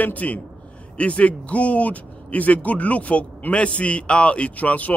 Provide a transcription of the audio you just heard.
Thing. It's a good look for Messi how he transformed.